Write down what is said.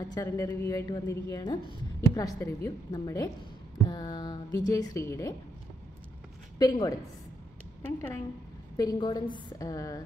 അച്ചാറിന്റെ review ആയിട്ട് വന്നിരിക്കുകയാണ്. ഈ പ്രാവശ്യത്തെ റിവ്യൂ നമ്മുടെ വിജയശ്രീയുടെ പെരിങ്കോടൻസ്. പെരിങ്കോടൻസ്.